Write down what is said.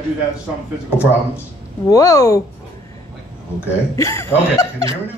Do have some physical problems. Whoa. Okay. Okay. Can you hear me now?